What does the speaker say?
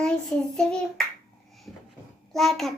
Sizi seviyorum. Like.